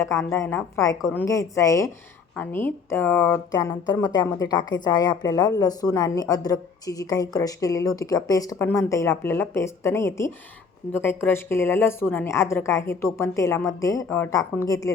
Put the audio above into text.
कांदा आहे ना फ्राय करून घ्यायचा आहे आणि त्यानंतर मग त्यामध्ये टाकायचं आहे आपल्याला लसूण आणि अद्रकची जी काही क्रश केलेली होती किंवा पेस्ट पण म्हणता येईल आपल्याला, पेस्ट तर नाही आहे ती, जो काही क्रश केलेला लसूण आणि अद्रक आहे तो पण तेलामध्ये टाकून घेतलेला.